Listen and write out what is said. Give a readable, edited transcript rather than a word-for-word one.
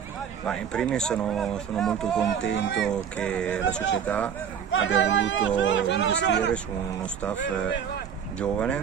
Ma in primis sono molto contento che la società abbia voluto investire su uno staff giovane.